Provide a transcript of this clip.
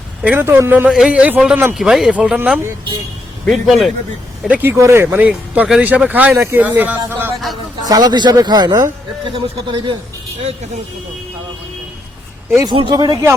এখানে তো অন্য অন্য এই ফলটার নাম কি ভাই? এই ফলটার নাম বিট বলে। এটা কি করে, মানে তরকারি হিসাবে খায় নাকি এমনি সালাদ হিসাবে খায় না? এই ফুলকপিটা কি?